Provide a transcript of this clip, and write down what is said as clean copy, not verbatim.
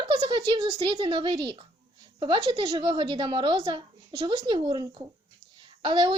Захотів зустріти Новий рік, побачити живого Діда Мороза, живу Снігуроньку. Але у